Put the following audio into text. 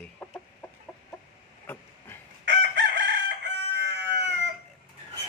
Up.